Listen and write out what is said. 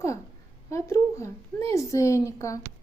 А друга низенька.